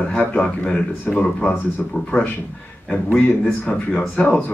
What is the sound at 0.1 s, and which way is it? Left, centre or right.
A man's voice, left.